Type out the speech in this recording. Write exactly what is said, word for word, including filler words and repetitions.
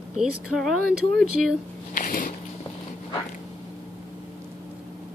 He's crawling towards you.